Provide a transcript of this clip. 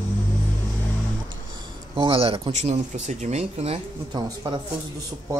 Bom, galera, continuando o procedimento, né? Então, os parafusos do suporte.